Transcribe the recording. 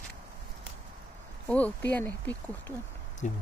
Oh, pieneh, pikkuh tuon. Joo.